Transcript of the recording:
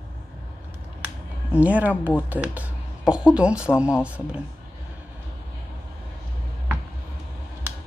Не работает. Походу он сломался, блин.